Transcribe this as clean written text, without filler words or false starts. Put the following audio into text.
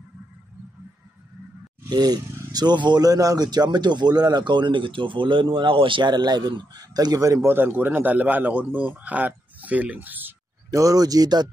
So follow non kityo, amoche ofollow non account ini kityo, follow non ak oshare live ini. Thank you, very important. Kurenon Taliban ako no hard feelings. Nyoru chito.